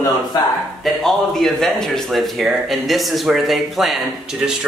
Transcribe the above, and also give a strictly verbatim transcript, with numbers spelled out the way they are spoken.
Known fact that all of the Avengers lived here, and this is where they planned to destroy.